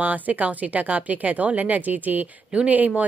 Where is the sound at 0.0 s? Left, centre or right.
Right.